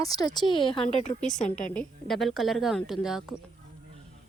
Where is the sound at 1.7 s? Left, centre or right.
Centre.